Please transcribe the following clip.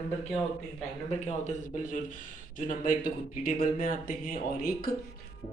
Number क्या होते हैं? प्राइम नंबर क्या होता है? सबसे पहले जो नंबर एक तो खुद की टेबल में आते हैं और एक।